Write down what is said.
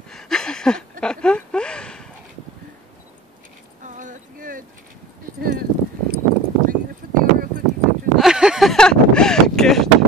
Oh, that's good. I'm going to put the Oreo cookie pictures up. Good.